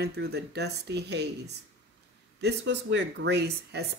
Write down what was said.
Through the dusty haze. This was where Grace has